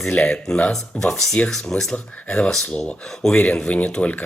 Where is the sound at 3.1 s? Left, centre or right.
Centre.